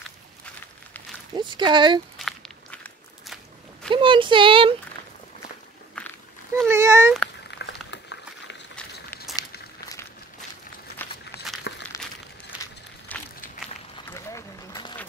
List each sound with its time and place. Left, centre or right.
1.3 s speech: centre
2.1 s walk: centre
3.9 s speech: right
6.7 s speech: centre
7.5 s a sound: left
8.7 s walk: centre
9.3 s walk: centre
11.7 s crumpling: left
13.1 s walk: centre
14.1 s a sound: centre